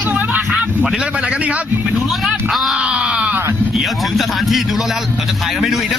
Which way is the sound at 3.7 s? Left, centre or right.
Centre.